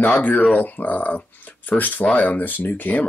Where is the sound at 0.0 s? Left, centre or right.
Left.